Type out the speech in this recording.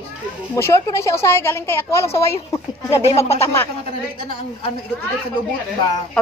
Mo short ko na siya usahay galing kay ako lang sa wayo. Nga di magpatama. Nga kanang ana ang ano igot-igot sa lubot ba?